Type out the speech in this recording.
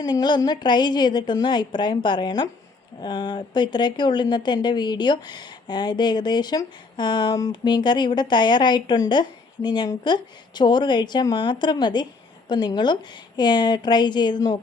നിങ്ങളൊന്ന് ട്രൈ ചെയ്തിട്ടൊന്ന് അഭിപ്രായം പറയണം. ഇപ്പോൾ ഇത്രയൊക്കെ ഉള്ളൂ ഇന്നത്തെ എന്റെ വീഡിയോ. ഇത് ഏകദേശം മീൻകറി ഇവിടെ തയ്യാറായിട്ടുണ്ട്. ഇനി ഞങ്ങൾക്ക് ചോറ് കഴിച്ചാൽ മാത്രം മതി. അപ്പോൾ നിങ്ങളും ട്രൈ ചെയ്ത് നോക്കുക.